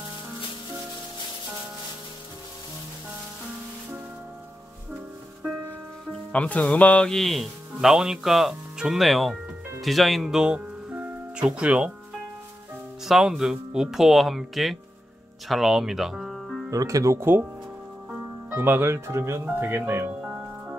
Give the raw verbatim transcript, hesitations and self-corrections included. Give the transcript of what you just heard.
아무튼 음악이 나오니까 좋네요. 디자인도 좋고요. 사운드, 우퍼와 함께 잘 나옵니다. 이렇게 놓고 음악을 들으면 되겠네요.